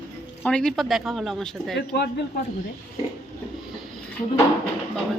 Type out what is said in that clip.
অনেকদিন পর দেখা হলো আমার সাথে। কদবেল কত করে? বাবা।